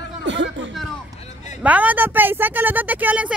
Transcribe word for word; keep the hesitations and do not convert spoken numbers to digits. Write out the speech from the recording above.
Vamos, don Pey, saca los dotes que yo le enseñé.